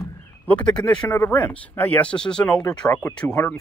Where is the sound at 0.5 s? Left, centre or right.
Centre.